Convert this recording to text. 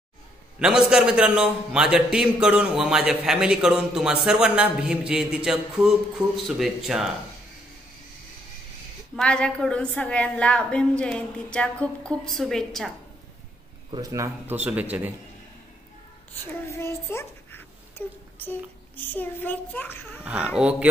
नमस्कार मित्रांनो, माझ्या टीमकडून व माझ्या फॅमिलीकडून तुम्हा सर्वांना भीम जयंतीच्या खूप खूप शुभेच्छा. माझ्याकडून सगळ्यांना भीम जयंतीच्या खूप खूप शुभेच्छा. कृष्णा, तू शुभेच्छा दे. शुभेच्छा, तुमची शुभेच्छा. हा, ओके.